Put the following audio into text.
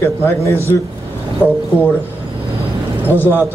Megnézzük, akkor az.